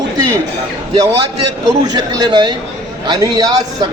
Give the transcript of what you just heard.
होती तेव्हा ते करू शकले नाही आणि या.